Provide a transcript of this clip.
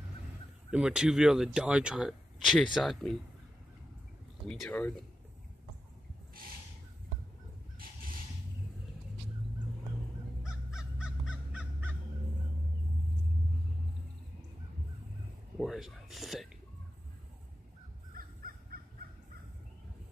Number 2 video, the dog trying to chase at me. Retard. Where is that thing?